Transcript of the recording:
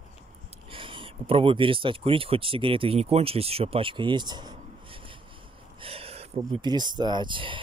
Попробую перестать курить, хоть сигареты и не кончились, еще пачка есть. Попробую перестать.